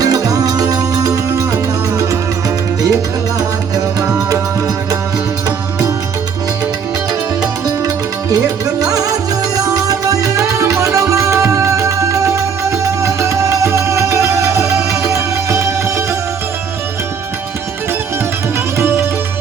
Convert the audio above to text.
જવાના, એકલા જવાના, એકલા જ આવે મનવા.